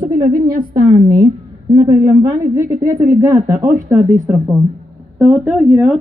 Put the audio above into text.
Δηλαδή μια στάνη να περιλαμβάνει 2 και 3 τσελιγκάτα, όχι το αντίστροφο. Τότε ο γηραιότερος